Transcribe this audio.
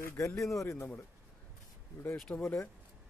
Gully എന്ന് പറയും നമ്മൾ. ഇവിടെ ഇഷ്ടംപോലെ.